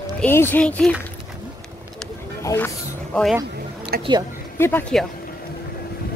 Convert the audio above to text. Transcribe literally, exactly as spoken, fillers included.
E, gente, é isso. Olha. Aqui, ó. Tipo aqui, ó.